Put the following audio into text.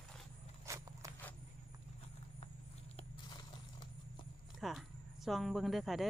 ค่ะ ส่องเบิ่งเด้อค่ะเด้